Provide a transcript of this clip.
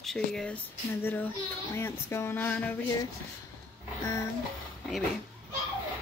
Show you guys my little plants going on over here. Maybe.